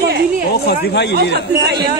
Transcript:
အိၣ်ခိးသုဖးယံာ်လံ.